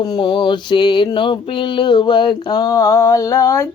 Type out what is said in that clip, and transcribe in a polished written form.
మోషేను పిలువగా.